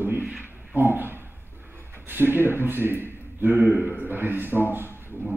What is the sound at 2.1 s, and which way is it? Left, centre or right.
Speech, right.